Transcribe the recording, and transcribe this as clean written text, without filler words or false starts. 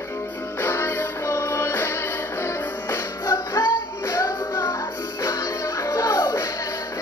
I am more than this. The pain of body. I am more than.